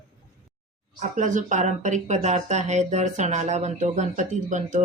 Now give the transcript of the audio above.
आपला जो पारंपरिक पदार्थ आहे, दर सणाला बनतो, गणपतीत बनतो.